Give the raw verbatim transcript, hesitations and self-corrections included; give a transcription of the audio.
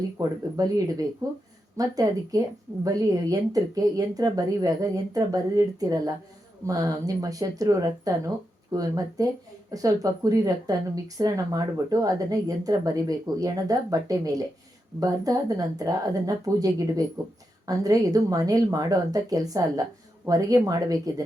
ಕೊಡ ಬಲಿ ಇಡಬೇಕು. ಮತ್ತು ಅದಕ್ಕೆ ಬಲಿ ಯಂತ್ರಕ್ಕೆ ಯಂತ್ರ ಬರೆಯುವಾಗ ಯಂತ್ರ ಬರೆದಿಡ್ತೀರಲ್ಲ, ಮ ನಿಮ್ಮ ಶತ್ರು ರಕ್ತನೂ ಮತ್ತು ಸ್ವಲ್ಪ ಕುರಿ ರಕ್ತನೂ ಮಿಶ್ರಣ ಮಾಡಿಬಿಟ್ಟು ಅದನ್ನು ಯಂತ್ರ ಬರಿಬೇಕು ಹೆಣದ ಬಟ್ಟೆ ಮೇಲೆ. ಬರೆದಾದ ನಂತರ ಅದನ್ನು ಪೂಜೆಗಿಡಬೇಕು. ಅಂದರೆ ಇದು ಮನೇಲಿ ಮಾಡೋ ಅಂಥ ಕೆಲಸ ಅಲ್ಲ, ಹೊರಗೆ ಮಾಡಬೇಕಿದನ್ನು.